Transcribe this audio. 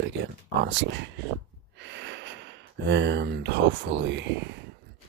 Again, honestly. And hopefully.